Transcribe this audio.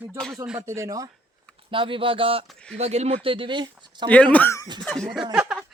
ನಿಜವಾಗ್ಲೂ ಸೌಂಡ್ ಬರ್ತಿದೇನೋ. ನಾವಿವಾಗ ಎಲ್ಲಿ ಮುಟ್ತಾ ಇದ್ದೀವಿ? ಎಲ್?